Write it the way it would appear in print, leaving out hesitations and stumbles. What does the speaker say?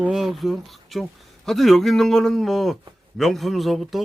각종 하여튼 여기 있는 거는 뭐 명품서부터.